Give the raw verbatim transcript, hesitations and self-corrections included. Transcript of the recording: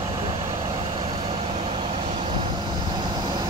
(no speech)